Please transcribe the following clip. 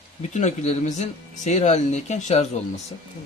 Bütün akülerimizin seyir halindeyken şarj olması.